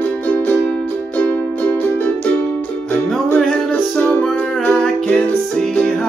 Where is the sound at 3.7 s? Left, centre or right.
Left.